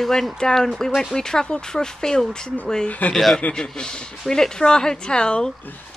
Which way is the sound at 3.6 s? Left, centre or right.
Centre.